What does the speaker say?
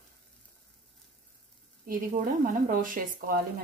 ఇది కూడా మనం రోస్ట్ చేసుకోవాలి.